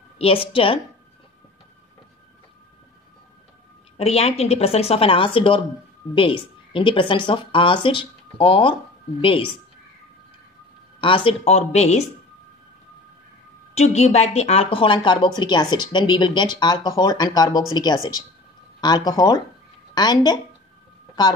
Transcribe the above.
Ester react in the presence of an acid or base. In the presence of acid or base. Acid or base to give back the alcohol and carboxylic acid. Then we will get alcohol and carboxylic acid. Alcohol and